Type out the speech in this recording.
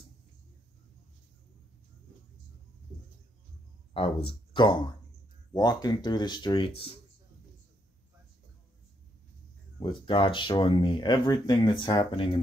I was gone, walking through the streets with God showing me everything that's happening in